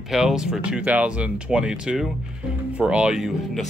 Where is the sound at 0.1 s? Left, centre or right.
Centre.